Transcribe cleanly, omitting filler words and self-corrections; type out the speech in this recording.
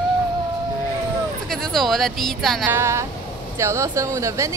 这个就是我们的第一站啦，角落生物的 vending。